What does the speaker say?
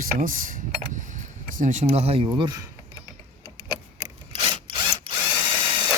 Sizin için daha iyi olur.